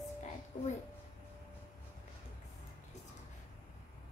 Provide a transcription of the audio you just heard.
Bed. Wait.